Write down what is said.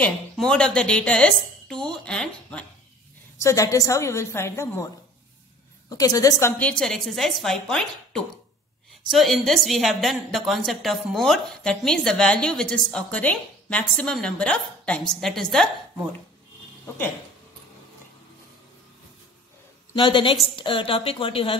Okay, mode of the data is 2 and 1. So that is how you will find the mode. Okay, so this completes your exercise 5.2. So in this we have done the concept of mode. That means the value which is occurring maximum number of times. That is the mode. Okay. Now the next topic what you have